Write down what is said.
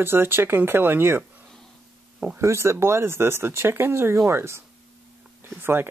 Is the chicken killing you? Whose blood is this? The chicken's or yours? She's like,